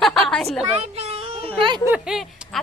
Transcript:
आईला बाय.